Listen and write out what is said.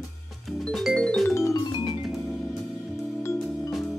(no speech)